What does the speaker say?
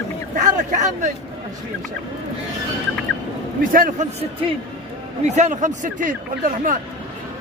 تحرك يا عمي. 265 265 عبد الرحمن.